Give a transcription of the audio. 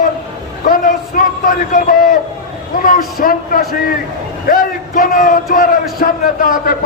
গণস্রোত তৈরি করব। কোন সন্ত্রাসী এই গণজোয়ারের সামনে দাঁড়াতে।